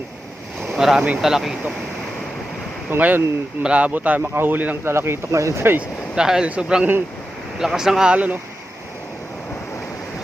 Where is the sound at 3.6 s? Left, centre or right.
Right.